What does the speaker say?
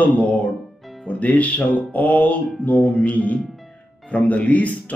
The Lord, for they shall all know me, from the least.